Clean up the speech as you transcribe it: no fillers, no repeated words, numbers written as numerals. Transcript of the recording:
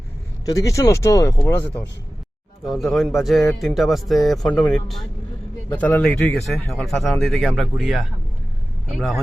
যদি কিছু নষ্ট হয় খবর আছে তোর। তখন দেখুন বাজে 3টা বাজতে 15 মিনিট, বেতালা লেট হয়ে গেছে। এখন পাথারকান্দি থেকে আমরা ঘুরিয়া আমরা এখন।